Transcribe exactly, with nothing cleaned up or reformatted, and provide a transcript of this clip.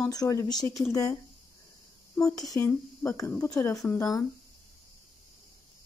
Kontrollü bir şekilde motifin bakın bu tarafından.